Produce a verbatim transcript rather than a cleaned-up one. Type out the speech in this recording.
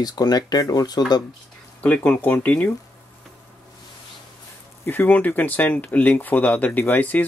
Is connected. Also the click on continue. If you want, you can send link for the other devices.